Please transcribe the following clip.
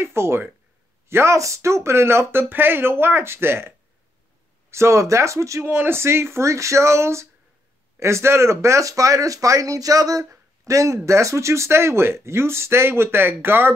For it. Y'all stupid enough to pay to watch that. So if that's what you want to see, freak shows, instead of the best fighters fighting each other, then that's what you stay with. You stay with that garbage.